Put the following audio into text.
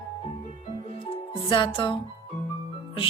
Za to,